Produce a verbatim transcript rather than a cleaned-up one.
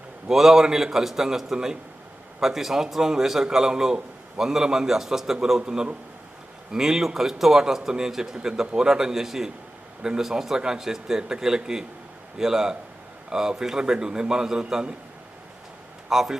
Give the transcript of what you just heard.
గోదావరి నీళ్ళు కలుషితంగా వస్తున్నాయి. ప్రతి సంవత్సరం వేసవి కాలంలో వందల మంది అస్వస్థకు గురవుతున్నారు. నీళ్లు కలుషిత వాటర్ వస్తున్నాయి అని చెప్పి పెద్ద పోరాటం చేసి రెండు సంవత్సరాల కాంచి చేస్తే ఎట్టకేలకి ఇలా ఫిల్టర్ బెడ్ నిర్మాణం జరుగుతుంది. ఆ ఫిల్టర్.